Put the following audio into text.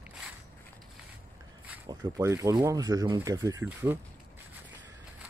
Bon, je ne vais pas aller trop loin parce que j'ai mon café sur le feu.